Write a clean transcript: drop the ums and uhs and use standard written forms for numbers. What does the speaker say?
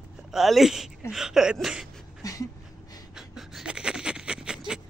Allez.